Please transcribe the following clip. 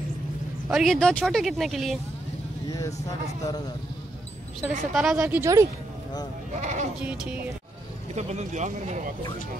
और ये दो छोटे कितने के लिए? ये 17,500। 17,500 की जोड़ी? हाँ जी ठीक है।